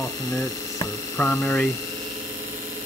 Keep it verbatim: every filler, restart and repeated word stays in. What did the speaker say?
Alternate, so primary.